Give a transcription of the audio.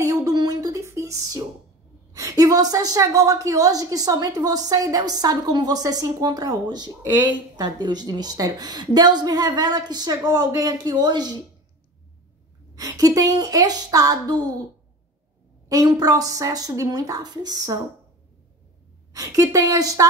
Período muito difícil. E você chegou aqui hoje que somente você e Deus sabe como você se encontra hoje. Eita, Deus de mistério. Deus me revela que chegou alguém aqui hoje que tem estado em um processo de muita aflição, que tem estado